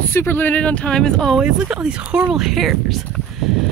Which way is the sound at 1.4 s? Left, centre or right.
Centre.